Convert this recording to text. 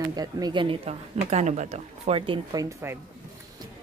May ganito. Magkano ba to? 14.5.